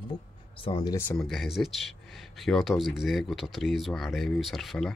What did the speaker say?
بس طبعا دي لسه ما اتجهزتش، خياطة وزجزاج وتطريز وعراوي وسرفلة.